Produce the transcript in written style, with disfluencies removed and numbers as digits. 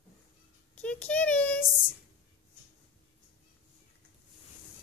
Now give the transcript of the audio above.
Cute kitties.